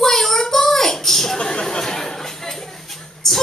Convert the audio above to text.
Or a bike.